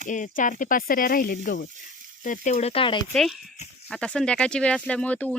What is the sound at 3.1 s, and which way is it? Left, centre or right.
A woman's voice, centre.